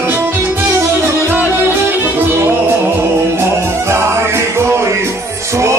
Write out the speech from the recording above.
Gromo.